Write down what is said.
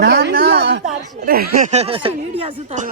ના ના.